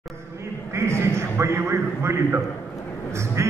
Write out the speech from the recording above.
8 тысяч боевых вылетов.